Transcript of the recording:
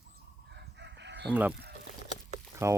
สำหรับ เขา